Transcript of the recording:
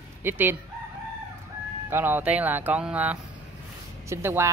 Istin. Con đầu tiên là con Sintewa.